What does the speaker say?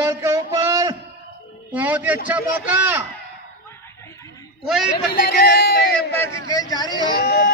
Ball के ऊपर बहुत ही अच्छा मौका, कोई प्रतिक्रिया नहीं, अंपायर की खेल जारी है।